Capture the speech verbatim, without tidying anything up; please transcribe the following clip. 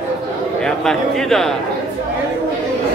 É a partida.